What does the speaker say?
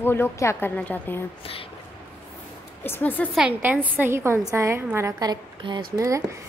वो लोग क्या करना चाहते हैं। इसमें से सेंटेंस सही कौन सा है हमारा, करेक्ट है इसमें से।